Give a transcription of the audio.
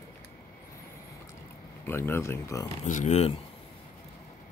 Like nothing, but it's good.